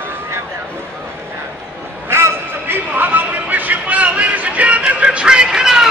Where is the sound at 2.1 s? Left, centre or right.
Right.